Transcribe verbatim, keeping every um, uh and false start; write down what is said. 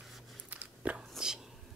Prontinho.